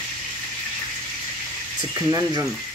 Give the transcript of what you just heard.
It's a conundrum.